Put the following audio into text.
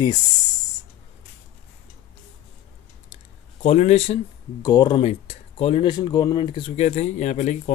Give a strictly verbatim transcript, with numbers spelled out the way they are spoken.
Coalition government, coalition government किसको कहते हैं? यहाँ पे लिखिए।